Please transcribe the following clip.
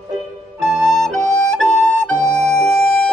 (no speech)